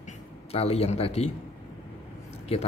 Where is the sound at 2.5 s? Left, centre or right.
Left.